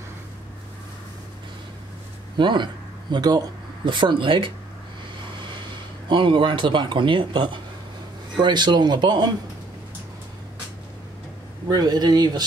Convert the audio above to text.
Right, we've got the front leg. I haven't got round to the back one yet, but brace along the bottom, riveted in either